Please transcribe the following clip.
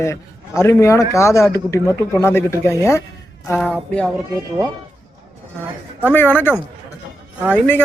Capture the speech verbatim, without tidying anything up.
அருமையான காது ஆட்டுக்குட்டி மட்டும் கொண்டாந்துக்கிட்டு இருக்காங்க. ஆஹ் அப்படியே அவரை கேட்டுருவோம். ஆஹ் தம்பி வணக்கம். ஆஹ் இன்னைக்கு.